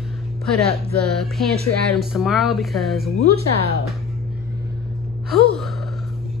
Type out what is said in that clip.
Put up the pantry items tomorrow because woo child. Whew.